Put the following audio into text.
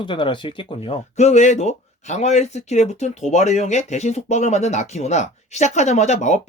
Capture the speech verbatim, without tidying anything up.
전환할 수 있겠군요. 그 외에도 강화일 스킬에 붙은 도발을 이용해 대신 속박을 맞는 아키노나 시작하자마자 마법.